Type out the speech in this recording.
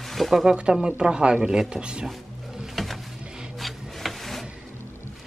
Только как-то мы прогавили это все.